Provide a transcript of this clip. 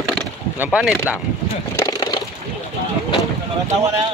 Nang panit lang.